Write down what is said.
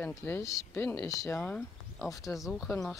Endlich bin ich ja auf der Suche nach